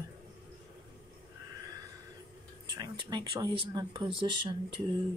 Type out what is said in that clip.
Trying to make sure he's in a position to